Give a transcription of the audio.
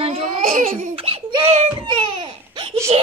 Anjom.